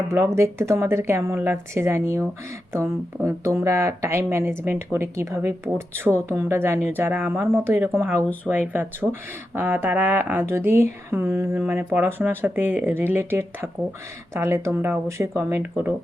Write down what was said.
Blog দেখতে তোমাদের কেমন লাগছে জানিও। তোমরা টাইম ম্যানেজমেন্ট করে কিভাবে পড়ছো তোমরা জানিও। যারা আমার মতো এরকম হাউস ওয়াইফ আছো, তারা যদি মানে পড়াশোনার সাথে রিলেটেড থাকো, তাহলে তোমরা অবশ্যই কমেন্ট করো।